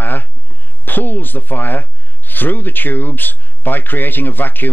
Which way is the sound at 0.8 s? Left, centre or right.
Left.